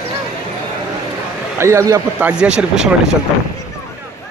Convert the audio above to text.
आइए अभी आपको ताजिया शरीफ के सामने ले चलता हूँ।